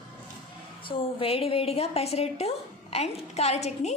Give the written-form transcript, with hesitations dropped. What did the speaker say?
So వేడి వేడిగా pesarattu and కార చట్నీ.